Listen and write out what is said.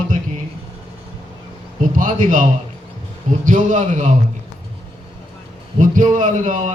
యువతకి ఉపాధి కావాలి, ఉద్యోగాలు కావాలి, ఉద్యోగాలు కావాలి.